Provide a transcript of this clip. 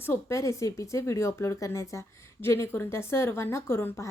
सोप्या रेसिपीचे video upload करण्याचा, जेणेकरून त्या सर्वांना करून पाहता.